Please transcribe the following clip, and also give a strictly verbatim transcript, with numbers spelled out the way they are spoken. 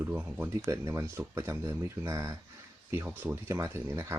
ดวงของคนที่เกิดในวันศุกร์ประจำเดือนมิถุนาปี หกสิบ ที่จะมาถึงนี้นะครับ